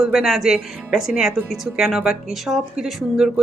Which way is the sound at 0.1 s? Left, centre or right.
Centre.